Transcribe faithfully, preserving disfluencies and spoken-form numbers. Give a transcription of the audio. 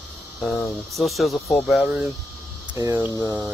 Um, still shows a full battery, and uh,